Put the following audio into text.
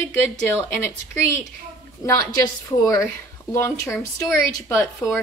Good deal, and it's great not just for long-term storage, but for